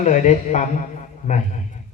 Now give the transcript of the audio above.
เลยได้ปั๊มใหม่